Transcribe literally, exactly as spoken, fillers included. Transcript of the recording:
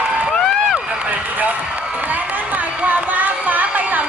แคมเปญนี้ครับ และนั่นหมายความว่าฟ้าไปหลัง